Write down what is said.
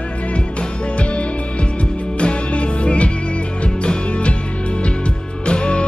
You got me feeling.